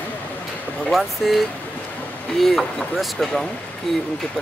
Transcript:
और भगवान से ये रिक्वेस्ट कर रहा हूँ कि उनके।